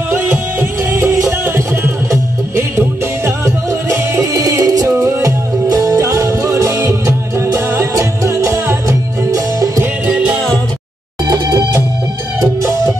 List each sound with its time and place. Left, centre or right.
0.1 s music: right
7.9 s music: right
10.0 s music: centre
11.2 s music: right